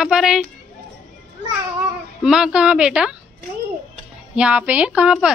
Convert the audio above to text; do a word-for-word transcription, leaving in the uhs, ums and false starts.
पर है माँ? कहाँ बेटा? यहाँ पे है, कहाँ पर?